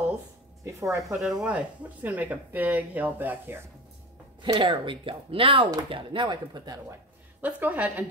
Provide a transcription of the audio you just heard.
Before I put it away. We're just going to make a big hill back here. There we go. Now we got it. Now I can put that away. Let's go ahead and